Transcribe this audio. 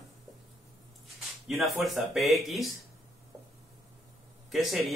Y una fuerza PX que sería